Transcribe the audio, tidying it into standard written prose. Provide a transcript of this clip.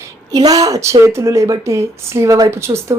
ఇలా చేతులు లేబట్టి స్లీవ వైపు చూస్తూ.